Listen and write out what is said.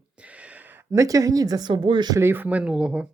Не тягніть за собою шлейф минулого.